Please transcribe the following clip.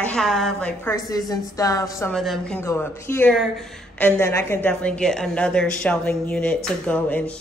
I have like purses and stuff. Some of them can go up here, and then I can definitely get another shelving unit to go in